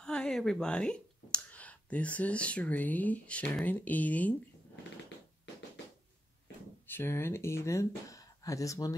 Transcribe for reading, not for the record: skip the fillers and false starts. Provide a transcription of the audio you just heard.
Hi everybody, this is Cherie, Sharing Eating. Sharing Eating. I just want to